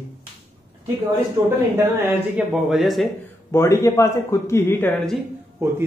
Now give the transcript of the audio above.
ठीक है। और इस total internal energy के वजह से बॉडी के पास एक खुद की हीट एनर्जी होती है।